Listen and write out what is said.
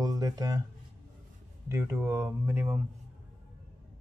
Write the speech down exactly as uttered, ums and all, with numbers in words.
खोल देते हैं due to minimum.